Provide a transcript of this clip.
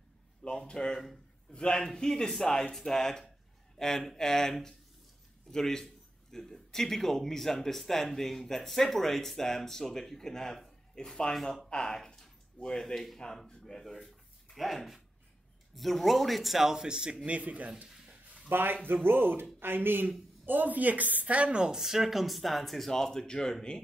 long term. Then he decides that, and there is the typical misunderstanding that separates them so that you can have a final act where they come together again. The road itself is significant. By the road, I mean all the external circumstances of the journey.